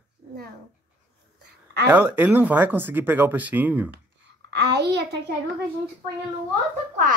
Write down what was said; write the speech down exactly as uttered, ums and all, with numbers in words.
Não. Aí, Ela- ele não vai conseguir pegar o peixinho. Aí a tartaruga a gente põe no outro aquário.